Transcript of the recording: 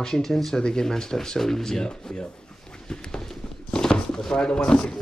Washington, so they get messed up so easy. Yep. That's why I don't want to keep.